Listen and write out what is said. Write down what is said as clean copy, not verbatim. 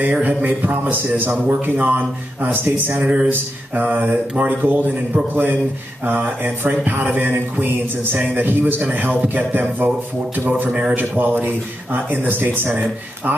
Mayor had made promises on working on state senators Marty Golden in Brooklyn and Frank Padavan in Queens, and saying that he was going to help get them vote for marriage equality in the state Senate.